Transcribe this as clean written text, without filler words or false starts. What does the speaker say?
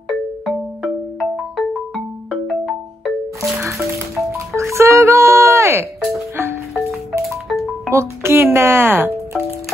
すごい。大きいね。